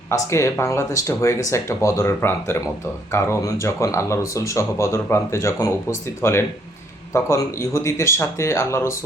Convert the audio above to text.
আজকে বাংলাদেশটা হয়ে গেছে একটা বদরের প্রান্তের মতো। কারণ যখন আল্লাহ রসুল সহ বদর প্রান্তে যখন উপস্থিত হলেন, তখন ইহুদিদের সাথে আল্লাহ রসুল।